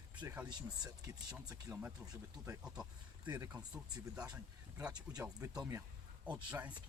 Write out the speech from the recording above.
Przyjechaliśmy setki, tysiące kilometrów, żeby tutaj oto w tej rekonstrukcji wydarzeń brać udział w Bytomiu Odrzańskim.